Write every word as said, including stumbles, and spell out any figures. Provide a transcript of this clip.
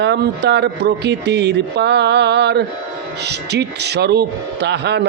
নাম তার প্রকৃতির পার, চিৎস্বরূপ তাহা।